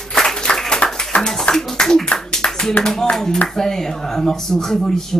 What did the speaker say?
Merci beaucoup. C'est le moment de vous faire un morceau révolutionnaire.